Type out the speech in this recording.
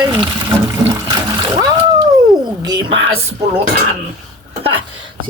Wow! Gimas pulutan! Ha!